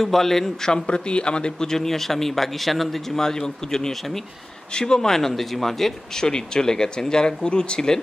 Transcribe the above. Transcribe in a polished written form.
বলেন, সম্প্রতি আমাদের পূজনীয় স্বামী বাগীশানন্দজি মহারাজ এবং পূজনীয় স্বামী শিবময়ানন্দজি মহারাজের শরীর চলে গেছেন, যারা গুরু ছিলেন।